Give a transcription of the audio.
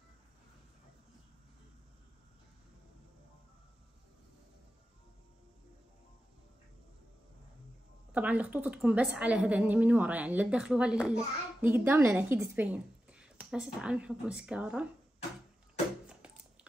طبعا الخطوط تكون بس على هذني من ورا، يعني لا تدخلوها اللي قدام لأن أكيد تبين. بس تعالوا نحط مسكارة.